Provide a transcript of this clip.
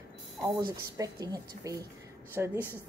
I was expecting it to be. So this is